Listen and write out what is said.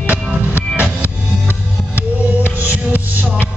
Hoje o sol.